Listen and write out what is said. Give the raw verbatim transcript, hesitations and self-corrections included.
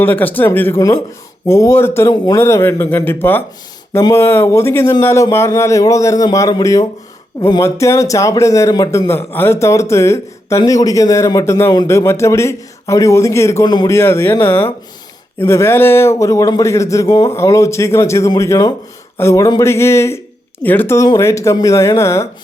கஷ்டம் எப்படி இருக்குன்னு ஒவ்வொருத்தரும் உணர வேண்டும். கண்டிப்பாக நம்ம ஒதுங்கி நின்னாலும் மாறினாலும் எவ்வளோ நேரம் தான் மாற முடியும்? இப்போ மத்தியானம் சாப்பிட நேரம் மட்டும்தான். அதை தவிர்த்து தண்ணி குடிக்க நேரம் மட்டும்தான் உண்டு. மற்றபடி அப்படி ஒதுங்கி இருக்கணும்னு முடியாது. ஏன்னா இந்த வேலையை ஒரு உடன்படிக்கை எடுத்திருக்கோம், அவ்வளோ சீக்கிரம் செய்து முடிக்கணும். அது உடன்படிக்கை எடுத்ததும் ரேட் கம்மி தான். ஏன்னா.